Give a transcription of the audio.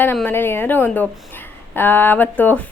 ನಮ್ಮ ಮನೇಲಿ ಏನಾದರೂ ಒಂದು ಅವತ್ತು.